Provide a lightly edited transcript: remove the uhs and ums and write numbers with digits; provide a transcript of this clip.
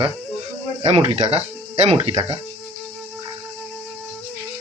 এ মুটকি টাকা, এ মুটকি টাকা।